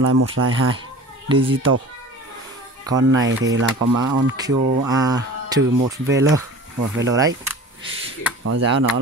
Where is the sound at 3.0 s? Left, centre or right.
Right.